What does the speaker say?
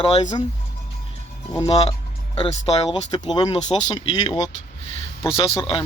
Ryzen. Вона рестайлова з тепловим насосом і от процесор.